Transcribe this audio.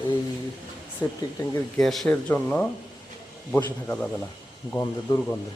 এই সেপটিক ট্যাঙ্কের গ্যাসের জন্য বসে থাকা যাবে না, গন্ধে, দুর্গন্ধে।